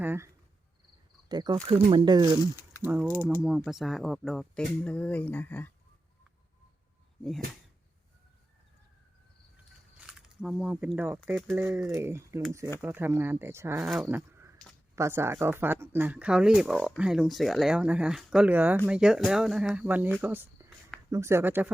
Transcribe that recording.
แต่ก็ขึ้นเหมือนเดิมโอ้มะม่วงภาษาออกดอกเต็มเลยนะคะ นี่ค่ะ มะม่วงเป็นดอกเต็มเลย ลุงเสือก็ทำงานแต่เช้านะ ภาษาก็ฟัดนะข้าวรีบออกให้ลุงเสือแล้วนะคะ ก็เหลือไม่เยอะแล้วนะคะ วันนี้ก็ ลุงเสือก็จะ